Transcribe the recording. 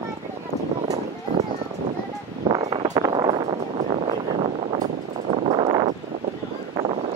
(no speech)